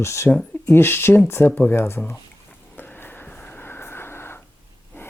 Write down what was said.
І з чим це пов'язано?